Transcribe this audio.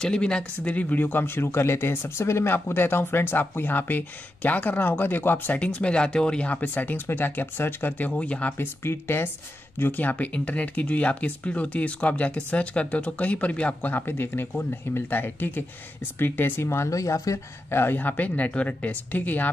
चलिए बिना किसी देरी वीडियो को हम शुरू कर लेते हैं। सबसे पहले मैं आपको बताता हूँ फ्रेंड्स, आपको यहाँ पे क्या करना होगा। देखो, आप सेटिंग्स में जाते हो और यहाँ पे सेटिंग्स में जाके आप सर्च करते हो यहाँ पे स्पीड टेस्ट, जो कि यहाँ पे इंटरनेट की जो ये आपकी स्पीड होती है, इसको आप जाके सर्च करते हो तो कहीं पर भी आपको यहाँ पे देखने को नहीं मिलता है, ठीक है। स्पीड टेस्ट ही मान लो या फिर यहाँ पे नेटवर्क टेस्ट, ठीक है। यहाँ।